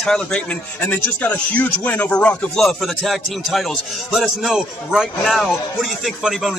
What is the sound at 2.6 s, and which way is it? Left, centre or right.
Speech, centre.